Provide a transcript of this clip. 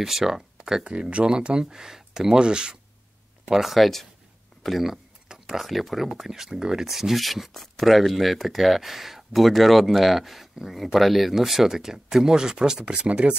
И все. Как и Джонатан, ты можешь порхать, блин, про хлеб и рыбу, конечно, говорится, не очень правильная такая благородная параллель, но все-таки ты можешь просто присмотреться.